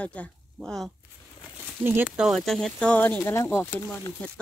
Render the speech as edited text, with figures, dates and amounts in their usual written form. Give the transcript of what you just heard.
จ้ะ บ่เอา นี่เห็ดตอจ้ะ เห็ดตอนี่กำลังออก เห็นบ่นี่ เห็ดต